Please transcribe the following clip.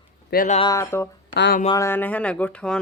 પેલા તો આ માળાને હે ને ગોઠવવાનું.